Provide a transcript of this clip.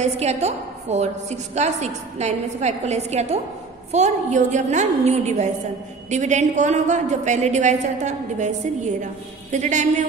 Less किया तो 4, 6 का 6, 9 में से 5 को लेस किया तो 4। ये हो गया अपना new divisor. Dividend कौन होगा? जो पहले डिवाइसर था, डिवाइसर ये रहा। कितने टाइम में?